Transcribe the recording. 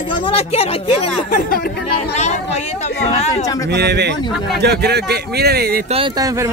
Yo no la quiero aquí, le digo. Mire, ve, yo creo que, mire, ve, de todas estas enfermedades.